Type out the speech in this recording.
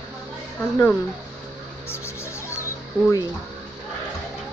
Magnum. Uy.